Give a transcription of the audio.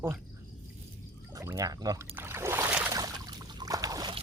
โอ้ย ขึ้นยากเนาะ